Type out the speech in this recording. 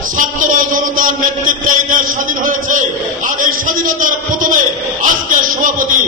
ছাত্র জনতার নেতৃত্বে এই দেশ স্বাধীন হয়েছে। আর এই স্বাধীনতার প্রথমে আজকের সভাপতি।